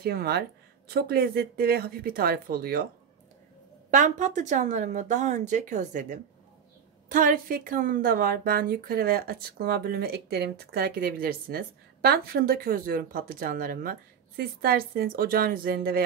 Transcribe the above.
Var. Çok lezzetli ve hafif bir tarif oluyor. Ben patlıcanlarımı daha önce közledim. Tarifi kanalımda var. Ben yukarı ve açıklama bölümü eklerim, tıklayarak gidebilirsiniz. Ben fırında közlüyorum patlıcanlarımı. Siz isterseniz ocağın üzerinde veya